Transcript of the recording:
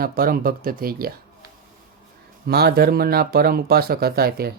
પરમ ભક્ત થઈ ગયા. મા ધર્મના પરમ ઉપાસક હતા તે.